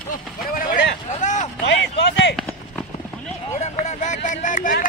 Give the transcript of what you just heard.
Back back back back.